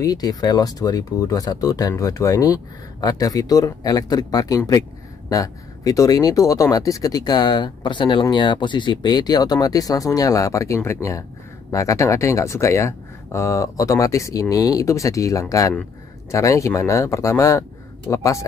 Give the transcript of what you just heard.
Di Veloz 2021 dan 22 ini ada fitur electric parking brake. Nah, fitur ini tuh otomatis ketika persnelingnya posisi P, dia otomatis langsung nyala parking brake-nya. Nah, kadang ada yang nggak suka ya, otomatis ini itu bisa dihilangkan. Caranya gimana? Pertama, lepas.